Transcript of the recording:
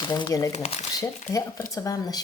Węgielek na kursie, to ja opracowałam na